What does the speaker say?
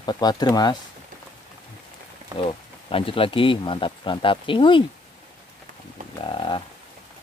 Dapat wader, Mas. Tuh, lanjut lagi, mantap mantap. Cihuy. Alhamdulillah.